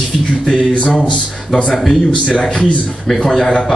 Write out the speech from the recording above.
Difficulté et aisance dans un pays où c'est la crise, mais quand il y a la